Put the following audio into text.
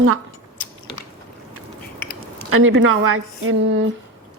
เนาะ อันนี้พี่น้องว่ากิน